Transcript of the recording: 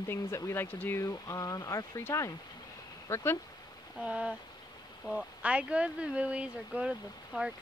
Things that we like to do on our free time. Brooklyn? Well, I go to the movies or go to the park.